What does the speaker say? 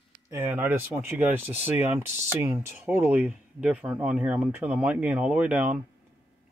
And I just want you guys to see I'm seeing totally different on here. I'm going to turn the mic gain all the way down.